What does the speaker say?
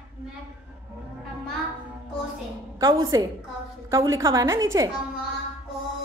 कौ से। कऊ से। कऊ लिखा हुआ है ना नीचे।